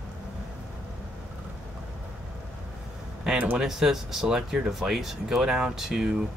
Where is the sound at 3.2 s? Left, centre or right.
Right.